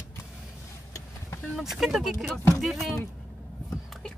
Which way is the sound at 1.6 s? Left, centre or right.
Centre.